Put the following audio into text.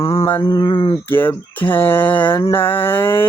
มันเจ็บแค่ไหน